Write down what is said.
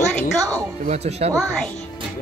Let it go. It went to Shadow. Why?